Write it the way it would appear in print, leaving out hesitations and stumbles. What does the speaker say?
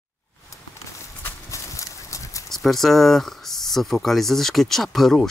Sper să focalizeze și că e ceapă roșie.